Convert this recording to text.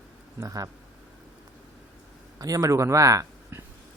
นะครับ อันนี้เรามาดูกันว่า